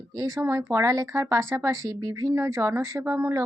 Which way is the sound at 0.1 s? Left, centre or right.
Right.